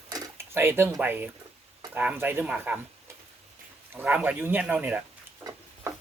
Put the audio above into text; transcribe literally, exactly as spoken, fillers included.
ใส่เทั้งใบ ขามใส่เทั้งหมาขาม ขามกับยูเนียนเอานี่แหละ